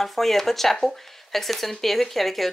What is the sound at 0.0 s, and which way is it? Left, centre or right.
Speech, centre.